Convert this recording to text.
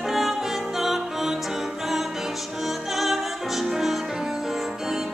With our arms around each other, and shall you be